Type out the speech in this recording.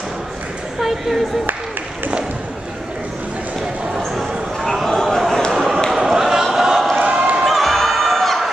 Fight the resistance.